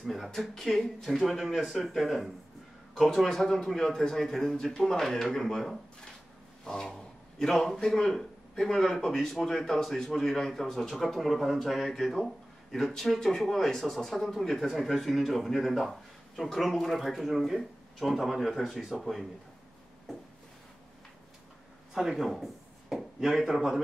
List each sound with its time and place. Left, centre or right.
0.0 s a sound: centre
0.3 s a man's voice: centre
21.9 s speech: centre